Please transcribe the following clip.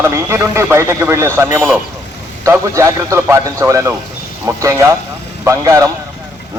మనం ఇంటి నుండి బయటకు వెళ్లే సమయంలో తగు జాగ్రత్తలు పాటించవలెను. ముఖ్యంగా బంగారం.